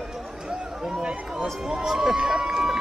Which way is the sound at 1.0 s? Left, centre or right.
Right.